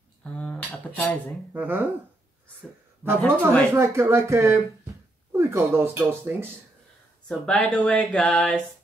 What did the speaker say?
Appetizing. So, pavlova has like a, what do you call those things? So by the way, guys,